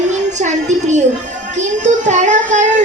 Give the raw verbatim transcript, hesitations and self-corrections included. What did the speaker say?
শান্তিপ্রিয়, কিন্তু তারা কারোর।